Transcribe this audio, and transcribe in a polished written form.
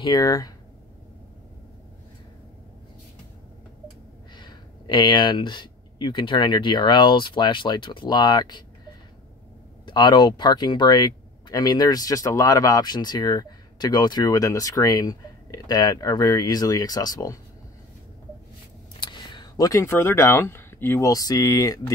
Here. And you can turn on your DRLs, flashlights with lock, auto parking brake. I mean, there's just a lot of options here to go through within the screen that are very easily accessible. Looking further down, you will see